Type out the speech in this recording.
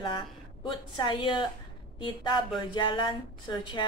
Perut saya tidak berjalan secara.